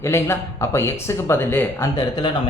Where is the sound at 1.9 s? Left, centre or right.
Left.